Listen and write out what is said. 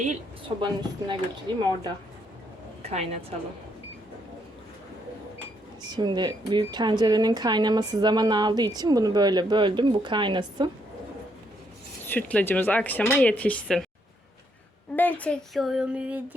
Değil, sobanın üstüne götüreyim, orada kaynatalım. Şimdi büyük tencerenin kaynaması zaman aldığı için bunu böyle böldüm. Bu kaynasın. Sütlacımız akşama yetişsin. Ben çekiyorum video.